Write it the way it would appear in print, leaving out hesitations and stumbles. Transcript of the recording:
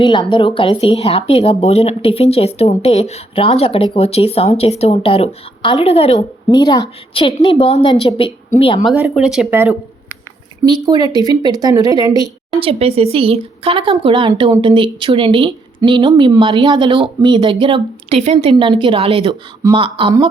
వీళ్ళందరూ కలిసి హ్యాపీగా భోజనం టిఫిన్ చేస్తూ ఉంటే రాజు అక్కడికి వచ్చి సౌండ్ చేస్తూ ఉంటారు. అల్లుడు గారు మీరా, చట్నీ బాగుందని చెప్పి మీ అమ్మగారు కూడా చెప్పారు, మీకు కూడా టిఫిన్ పెడతాను రండి అని చెప్పేసేసి కనకం కూడా అంటూ ఉంటుంది. చూడండి, నేను మీ మర్యాదలు మీ దగ్గర టిఫిన్ తినడానికి రాలేదు. మా అమ్మ.